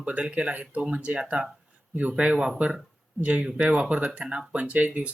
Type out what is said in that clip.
बदल केला आहे, तो म्हणजे आता UPI जे UPI वापरतात त्यांना 45 दिवस.